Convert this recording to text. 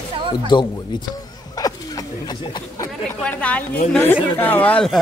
Dos huevitos. Me recuerda a alguien. No sé. Cabal.